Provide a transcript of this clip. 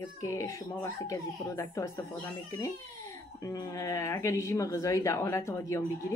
که شما وقتی که از این product ها استفاده می‌کنین، اگر رژیم غذایی در حالت عادی هم بگیرید.